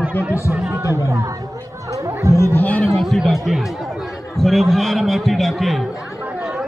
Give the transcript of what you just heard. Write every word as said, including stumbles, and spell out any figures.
ପ୍ରଗତି ସଙ୍ଗୀତ ଗାଇ। ଖୋରଧାର ମାଟି ଡାକେ, ଖୋରଧାର ମାଟି ଡାକେ।